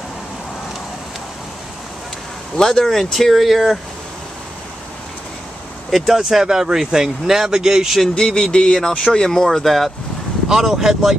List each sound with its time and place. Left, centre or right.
2.6 s speech: centre
5.9 s speech: centre
8.1 s speech: centre